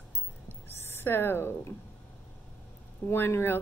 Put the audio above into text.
So, one real